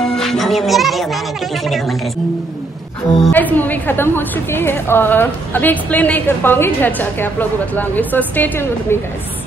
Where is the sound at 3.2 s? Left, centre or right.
Centre.